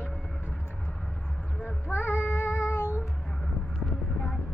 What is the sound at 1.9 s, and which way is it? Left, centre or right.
Child singing, left.